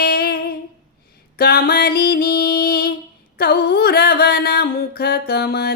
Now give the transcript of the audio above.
ಕಮಲಿನಿ ಕೌರವನ ಮುಖ ಕಮಲ.